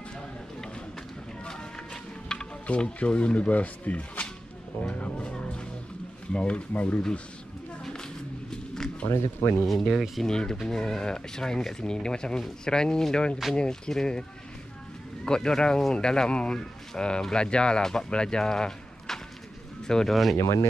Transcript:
Tokyo University. Oh. Mau lulus. Orang Jepun ni dia sini, dia punya shrine kat sini. Dia macam shrine ni dia orang punya kira god dia orang dalam belajar lah, bab belajar. So dia orang nak yang mana.